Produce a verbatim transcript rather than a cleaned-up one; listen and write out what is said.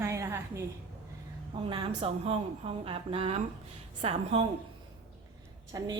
ให้นะคะ นี่ ห้องน้ำสองห้อง ห้องอาบน้ำสามห้อง ชั้นนี้